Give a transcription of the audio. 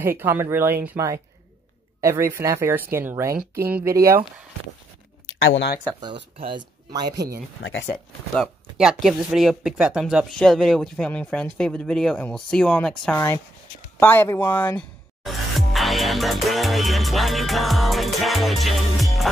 Hate comment relating to my every FNAF AR skin ranking video. I will not accept those because my opinion, like I said. So, yeah, give this video a big fat thumbs up, share the video with your family and friends, favorite the video, and we'll see you all next time. Bye, everyone! I am the brilliant one you call intelligent.